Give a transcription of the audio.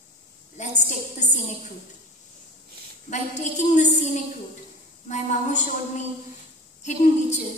Let's take the scenic route. By taking the scenic route, my Mamu showed me hidden beaches.